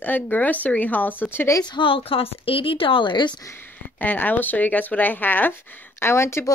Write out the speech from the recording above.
A grocery haul. So today's haul costs $80, and I will show you guys what I have. I went to